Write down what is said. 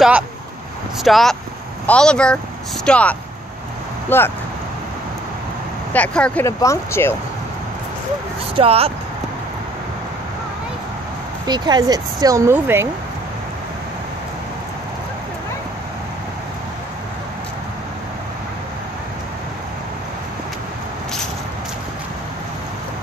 Stop. Stop. Oliver, stop. Look. That car could have bunked you. Stop. Because it's still moving.